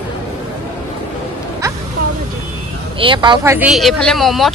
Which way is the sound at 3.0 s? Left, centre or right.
Centre.